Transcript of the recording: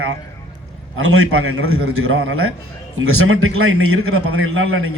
அனுமதிப்பாங்கங்கிறது தெரிஞ்சுக்கிறோம். அதனால் உங்கள் செமெட்ரிக்கெலாம் இன்னும் இருக்கிற 17 நாளில் நீங்கள்.